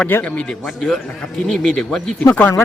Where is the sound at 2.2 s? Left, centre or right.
Left.